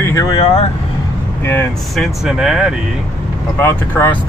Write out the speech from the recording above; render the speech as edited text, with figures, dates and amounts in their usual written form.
Here we are in Cincinnati, about to cross